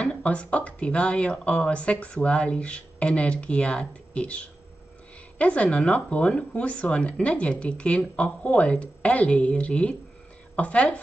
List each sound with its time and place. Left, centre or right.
0.0 s speech: centre
5.4 s speech: left